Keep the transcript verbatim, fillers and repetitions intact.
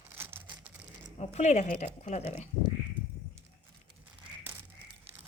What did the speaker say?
ও খুলেই দেখা, এটা খোলা যাবে।